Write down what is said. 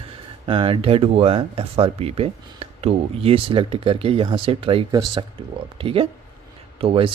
Dead हुआ है FRP पे, तो ये सिलेक्ट करके यहाँ से ट्राई कर सकते हो आप, ठीक है। तो वैसे।